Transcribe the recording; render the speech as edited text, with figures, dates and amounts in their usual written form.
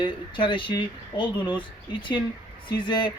Çaresi olduğunuz için size.